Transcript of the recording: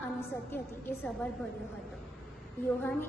અને સત્યથી એ સવાર ભર્યો હતો. યોહાને.